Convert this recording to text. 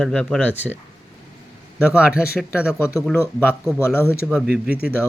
ব্যাপার আছে। দেখো 28-এরটা কতগুলো বাক্য বলা হয়েছে বা বিবৃতি দেওয়া।